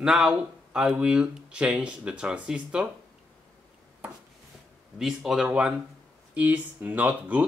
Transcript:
Now I will change the transistor. This other one is not good.